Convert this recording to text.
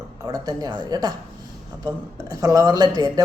അവിടെ തന്നെയാണ് അവർ കേട്ടോ. അപ്പം ഫ്ലവർലെറ്റ് എന്റെ.